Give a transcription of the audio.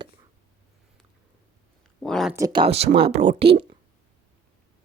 വളർച്ചയ്ക്കാവശ്യമായ protein.